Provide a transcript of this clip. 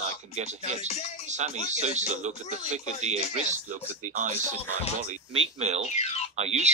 I can get a hit. Sammy Sosa, look at the flicker, DA wrist, look at the ice in my rollie. Meek Mill, I used